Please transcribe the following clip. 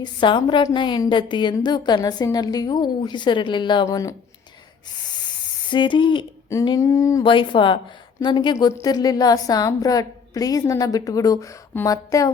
ಸಾಮ್ರಾಟ್ನ ಹೆಂಡತಿ ಎಂದು ಕನಸಿನಲ್ಲಿಯೂ ಊಹಿಸಿರಲಿಲ್ಲ ಅವನು. ಸಿರಿ ನಿನ್ನ ವೈಫಾ? ನನಗೆ ಗೊತ್ತಿರಲಿಲ್ಲ ಸಾಮ್ರಾಟ್, ಪ್ಲೀಸ್ ನನ್ನ ಬಿಟ್ಟುಬಿಡು. ಮತ್ತೆ.